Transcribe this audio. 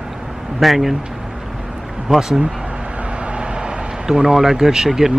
Banging, bussing, doing all that good shit, getting